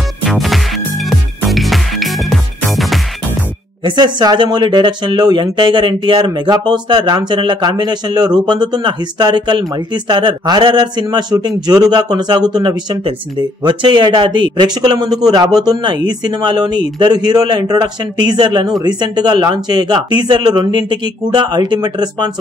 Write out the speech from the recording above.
SS Rajamouli direction లో young tiger NTR, mega power star Ram Charan ల combination లో రూపొందుతున్న historical multi starrer RRR cinema shooting జోరుగా కొనసాగుతున్న విషయం తెలిసిందే. వచ్చే ఏడాది ప్రేక్షకుల ముందుకు రాబోతున్న ఈ సినిమాలోని ఇద్దరు హీరోల ఇంట్రొడక్షన్ టీజర్లను రీసెంట్ గా లాంచ్ చేయగా టీజర్లు రెండింటికి కూడా అల్టిమేట్ రెస్పాన్స్.